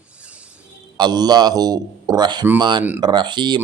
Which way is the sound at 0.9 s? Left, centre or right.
Centre.